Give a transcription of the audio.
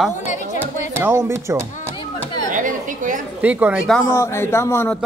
Una bicha no puede ser. No, un bicho. Sí, porque ya viene Tico ya. Tico, necesitamos anotar.